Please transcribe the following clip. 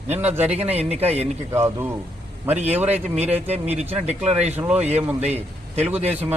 నిన్న జరిగిన ఎన్నిక ఎన్నిక కాదు. మరి ఎవరైతే మీరైతే మీరు ఇచ్చిన డిక్లరేషన్లో ఏముంది? తెలుగుదేశం.